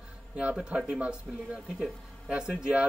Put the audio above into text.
यहाँ पे 30 मार्क्स मिलेगा, ठीक है। ऐसे जे